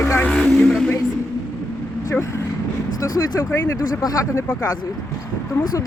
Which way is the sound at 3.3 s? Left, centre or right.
Left.